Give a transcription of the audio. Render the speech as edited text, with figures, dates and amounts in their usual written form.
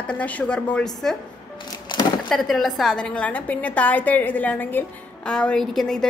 Sugar balls, അത്തരത്തിലുള്ള സാധനങ്ങളാണ്. പിന്നെ താഴത്തെ ഇതിലാണെങ്കിൽ ഇരിക്കുന്ന ഇത്.